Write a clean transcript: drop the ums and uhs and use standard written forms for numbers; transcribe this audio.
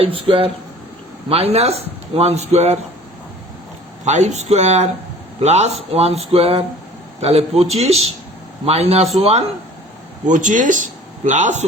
Square minus one square, five square plus one square, তাহলে 25 minus one, 25 plus.